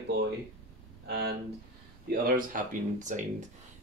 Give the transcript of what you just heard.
Boy, and the others have been designed.